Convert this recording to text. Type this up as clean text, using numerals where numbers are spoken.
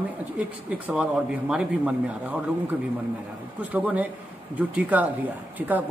एक सवाल और भी हमारे भी मन में आ रहा है और लोगों के भी मन में आ रहा है। कुछ लोगों ने जो टीका लिया है, टीका।